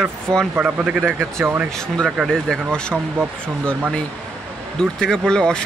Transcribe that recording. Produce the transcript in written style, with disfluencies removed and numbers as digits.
Front part আপনাদেরকে দেখাচ্ছে, অনেক সুন্দর একটা ড্রেস। দেখেন অসম্ভব সুন্দর, মানে দূর থেকে পড়লে।